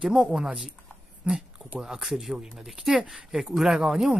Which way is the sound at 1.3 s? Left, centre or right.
Right.